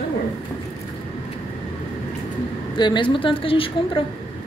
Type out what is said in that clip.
Amor? Veio mesmo tanto que a gente comprou.